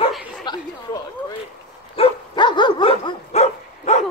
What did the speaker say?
He's quite quick.